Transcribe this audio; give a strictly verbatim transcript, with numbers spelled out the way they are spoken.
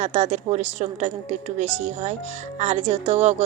তাদের পরিশ্রমটা কিন্তু একটু বেশি হয়। আর যেহেতু।